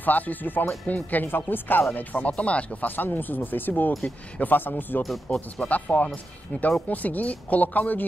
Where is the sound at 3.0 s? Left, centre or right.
Left.